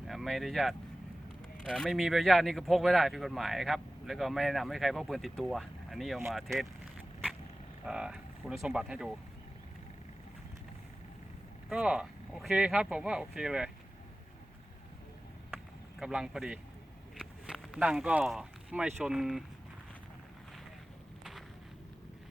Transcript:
ไม่อนุญาต ไม่มีใบอนุญาตนี่ก็พกไว้ได้ผิดกฎหมายครับ แล้วก็ไม่แนะนำให้ใครพกปืนติดตัว อันนี้เอามา test คุณสมบัติให้ดู ก็โอเคครับผมว่าโอเคเลย กำลังพอดี ดังก็ไม่ชน